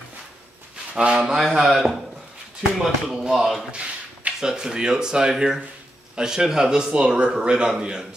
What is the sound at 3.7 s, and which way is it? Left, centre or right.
Speech, centre.